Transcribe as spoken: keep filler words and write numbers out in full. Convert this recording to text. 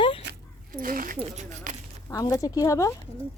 আম গাছে কি হবে?